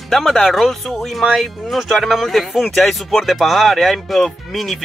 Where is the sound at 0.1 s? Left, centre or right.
Centre.